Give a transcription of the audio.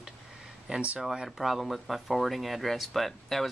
And so I had a problem with my forwarding address, but that was